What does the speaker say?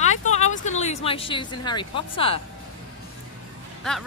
I thought I was going to lose my shoes in Harry Potter. That